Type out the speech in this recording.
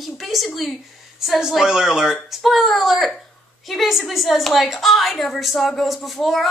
He basically says, like... Spoiler alert! Spoiler alert! He basically says, like, I never saw ghosts before.